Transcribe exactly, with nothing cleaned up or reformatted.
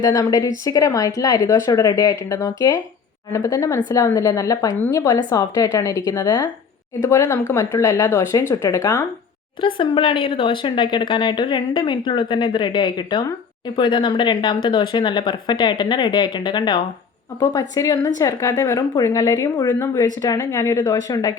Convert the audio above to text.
ഇതാ നമ്മുടെ രുചികരമായിട്ടുള്ള അരിദോശ ഇവിടെ റെഡി ആയിട്ടുണ്ട്. നോക്കിയേ, കാണുമ്പോൾ തന്നെ മനസ്സിലാവുന്നില്ലേ, നല്ല പഞ്ഞി പോലെ സോഫ്റ്റ് ആയിട്ടാണ് ഇരിക്കുന്നത്. ഇതുപോലെ നമുക്ക് മറ്റുള്ള എല്ലാ ദോശയും ചുട്ടെടുക്കാം. ഇത്ര സിമ്പിളാണ് ഈ ഒരു ദോശ ഉണ്ടാക്കിയെടുക്കാനായിട്ട്. ഒരു രണ്ട് മിനിറ്റിനുള്ളിൽ തന്നെ ഇത് റെഡി ആയി കിട്ടും. ഇപ്പോൾ ഇതാ നമ്മുടെ രണ്ടാമത്തെ ദോശയും നല്ല പെർഫെക്റ്റ് ആയിട്ട് തന്നെ റെഡി ആയിട്ടുണ്ട്, കണ്ടോ. അപ്പോൾ പച്ചരി ഒന്നും ചേർക്കാതെ വെറും പുഴുങ്ങലരിയും ഉഴുന്നും ഉപയോഗിച്ചിട്ടാണ് ഞാനൊരു ദോശ ഉണ്ടാക്കി.